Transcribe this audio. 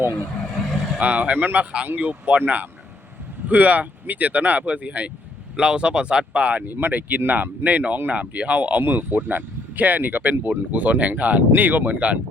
ง ให้มันมาขังอยู่บ่อนน้ำน่ะ เพื่อมีเจตนาเพื่อสิให้เหล่าสรรพสัตว์ป่านี่มาได้กินน้ำในหนองน้ำที่เฮาเอามือขุดนั่น แค่นี้ก็เป็นบุญกุศลแห่งทาน นี่ก็เหมือนกัน